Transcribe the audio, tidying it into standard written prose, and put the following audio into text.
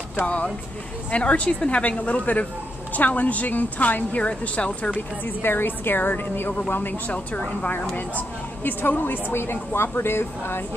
Dog. And Archie's been having a little bit of challenging time here at the shelter because he's very scared in the overwhelming shelter environment. He's totally sweet and cooperative.